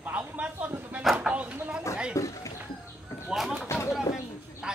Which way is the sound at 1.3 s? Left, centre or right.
Right.